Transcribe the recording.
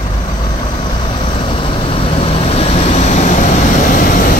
(no speech)